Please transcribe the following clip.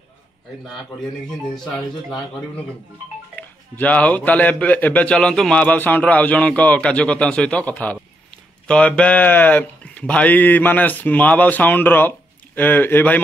ଭାଇ, ନା କରିବାନି କି ଜିନିଷ ଆଣିଛୁ, ନା କରିବୁନୁ କେମିତି? ଯାହା ହଉ, ତାହେଲେ ଏବେ ଚାଲନ୍ତୁ ମହାବାହୁ ସାଉଣ୍ଡର ଆଉ ଜଣଙ୍କ କାର୍ଯ୍ୟକର୍ତ୍ତାଙ୍କ ସହିତ କଥା ହେବା। ତ ଏବେ ଭାଇ ମାନେ ମହାବାହୁ ସାଉଣ୍ଡର ଏ ଭାଇ।